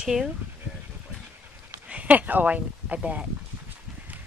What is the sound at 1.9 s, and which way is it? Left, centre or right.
Speech, right.